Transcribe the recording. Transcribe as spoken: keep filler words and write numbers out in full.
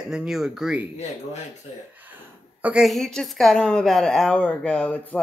And then you agree. Yeah, go ahead and say it. Okay, he just got home about an hour ago. It's like.